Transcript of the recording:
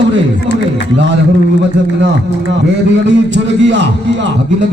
ഇതാ നെഹ്റു യുവജന വേദി അണിയിച്ചൊരുക്കിയ അഖില.